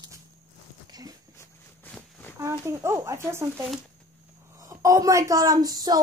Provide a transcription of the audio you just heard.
Okay. I don't think, oh, I feel something. Oh my god, I'm so